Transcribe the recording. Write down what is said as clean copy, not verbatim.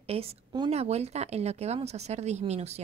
Es una vuelta en la que vamos a hacer disminución.